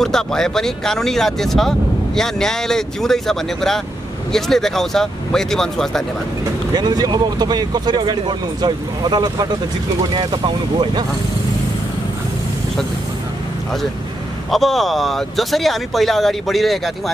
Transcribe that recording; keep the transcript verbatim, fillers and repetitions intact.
मूर्त भए पनि कानुनी राज्य छ, यहाँ न्यायालय जिउँदैछ भन्ने कुरा यसले देखाउँछ। म यति भन्छु, हस्, धन्यवाद। ज्ञानेन्द्रजी, अब तपाईँ कसरी अगाडि बढ्नुहुन्छ? अदालतबाट त जित्नुभयो, न्याय त पाउनुभयो होइन? हजुर, अब जसरी हामी पहिला अगाडि बढिरहेका थियौँ।